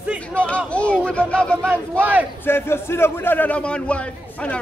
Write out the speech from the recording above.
Sit not at all with another man's wife. So if you sit down with another man's wife and a